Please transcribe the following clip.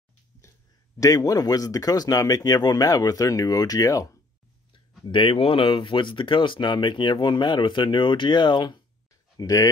Day one of Wizards of the Coast not making everyone mad with their new OGL. Day one of Wizards of the Coast not making everyone mad with their new OGL. Day